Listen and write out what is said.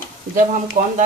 जब हम कौन दाल।